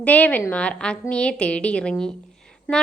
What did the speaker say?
ദേവന്മാർ അഗ്നിയെ തേടിയിറങ്ങി.